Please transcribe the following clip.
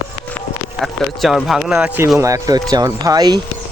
একটা হচ্ছে আমার ভাগনা আছে এবং একটা হচ্ছে আমার ভাই।